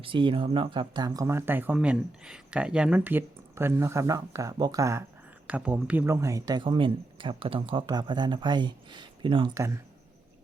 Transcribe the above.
FC เนาะครับเนาะครับตามเข้ามาใต้คอมเมนต์กะยานมันผิดเพิ่นเนาะครับเนาะกะบ่กล้าครับผมพิมพ์ลงให้ใต้คอมเมนต์ครับก็ต้องขอกราบประทานอภัยพี่น้องกัน